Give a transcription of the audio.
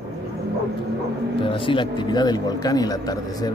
Pero así la actividad del volcán y el atardecer.